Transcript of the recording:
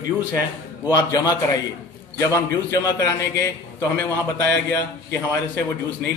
ड्यूज़ हैं वो आप जमा कराइए। जब हम ड्यूज़ जमा कराने गए तो हमें वहाँ बताया गया कि हमारे से वो ड्यूज़ नहीं।